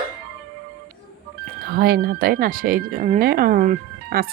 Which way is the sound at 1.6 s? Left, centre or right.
Right.